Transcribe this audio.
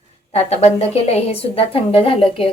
तर आता बंद केलं आहे. हे सुद्धा थंड झालं की.